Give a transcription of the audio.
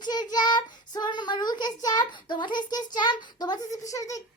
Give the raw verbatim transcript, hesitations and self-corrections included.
Pişireceğim. Sonra marulu keseceğim. Domates keseceğim. Domatesi pişirdik.